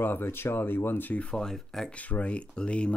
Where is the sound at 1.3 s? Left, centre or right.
Centre.